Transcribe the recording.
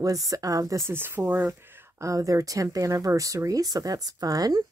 This is for their 10th anniversary, so that's fun.